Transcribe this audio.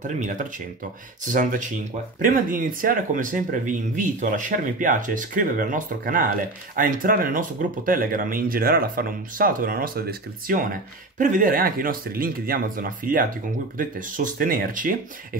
3365. Prima di iniziare, come sempre, vi invito a lasciare mi piace, iscrivervi al nostro canale, a entrare nel nostro gruppo Telegram e in generale a fare un salto nella nostra descrizione per vedere anche i nostri link di Amazon affiliati con cui potete sostenerci e